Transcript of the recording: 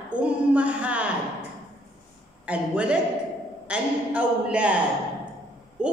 أمهات. الولد الأولاد.